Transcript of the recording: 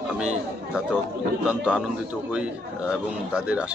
আমি তাতে অত্যন্ত আনন্দিত হই এবং তাদের।